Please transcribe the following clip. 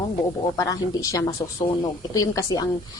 Buo-buo para hindi siya masusunog. Ito yung kasi ang